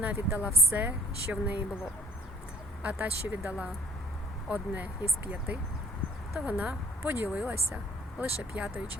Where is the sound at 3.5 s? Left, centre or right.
Right.